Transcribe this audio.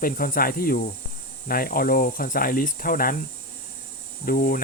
เป็น call sign ที่อยู่ใน All Call Sign List เท่านั้น ดู